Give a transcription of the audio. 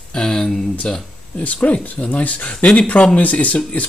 And it's great, a nice. The only problem is it's